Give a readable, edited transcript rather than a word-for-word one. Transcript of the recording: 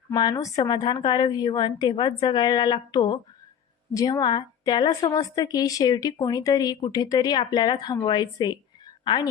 माणूस समाधानकारक जीवन तेव्हाच जगायला लागतो जेव्हा त्याला समजतं की शेवटी कोणीतरी कुठेतरी आपल्याला थांबवायचे आणि.